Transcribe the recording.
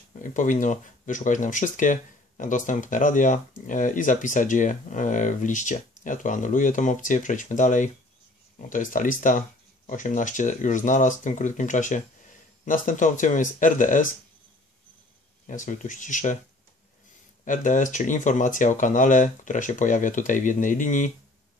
Powinno wyszukać nam wszystkie dostępne radia i zapisać je w liście. Ja tu anuluję tą opcję, przejdźmy dalej. No to jest ta lista. 18 już znalazł w tym krótkim czasie. Następną opcją jest RDS. Ja sobie tu ściszę. RDS, czyli informacja o kanale, która się pojawia tutaj w jednej linii.